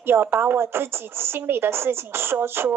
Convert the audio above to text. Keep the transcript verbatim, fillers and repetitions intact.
有把我自己心里的事情说出。